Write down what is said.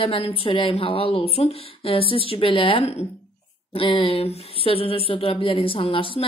Mənim çörəyim halal olsun. Siz ki belə sözünüzün üstə dura bilən insanlarsınız.